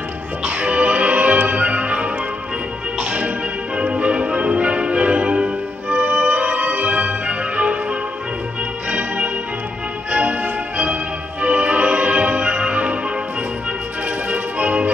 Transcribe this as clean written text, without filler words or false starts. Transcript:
(no speech)